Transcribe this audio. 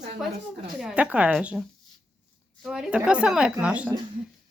Хватит повторять. Такая же. Говори. Така сама, як наша.